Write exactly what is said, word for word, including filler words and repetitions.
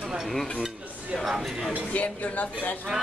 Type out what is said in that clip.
James, you're not fresh.